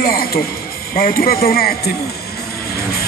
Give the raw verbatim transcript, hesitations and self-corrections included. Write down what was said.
Lato, ma è durata un attimo.